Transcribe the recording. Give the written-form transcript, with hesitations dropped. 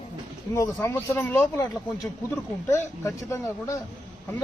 ఇంకొక సంవత్సరం లోపల అట్లా కొంచెం కుదురుకుంటే ఖచ్చితంగా కూడా.